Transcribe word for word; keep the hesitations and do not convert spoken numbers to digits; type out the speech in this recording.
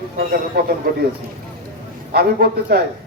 সরকারের পতন ঘটিয়েছি। আমি বলতে চাই।